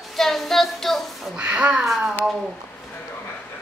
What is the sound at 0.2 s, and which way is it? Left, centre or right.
Child singing, centre.